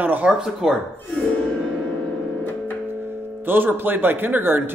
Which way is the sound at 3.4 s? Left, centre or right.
Right.